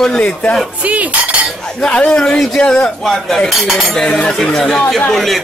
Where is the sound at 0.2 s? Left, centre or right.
Left.